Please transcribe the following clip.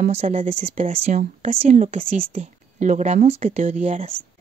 A la desesperación, casi enloqueciste. Logramos que te odiaras.